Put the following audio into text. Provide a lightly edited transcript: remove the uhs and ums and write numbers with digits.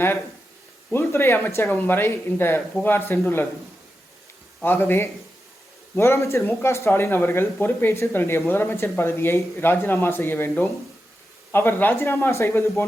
உள்துறை அமைச்சகம் வரை இந்த புகார் சென்றுள்ளது. ஆகவே முதலமைச்சர் மு.க. ஸ்டாலின் அவர்கள் பொறுப்பேற்று தன்னுடைய முதலமைச்சர் பதவியை ராஜினாமா செய்ய வேண்டும். அவர் ராஜினாமா செய்வது போன்ற.